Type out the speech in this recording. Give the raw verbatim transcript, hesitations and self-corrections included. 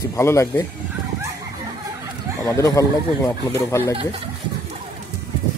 ভালো লাগবে, আমাদেরও ভালো লাগবে এবং আপনাদেরও ভালো লাগবে।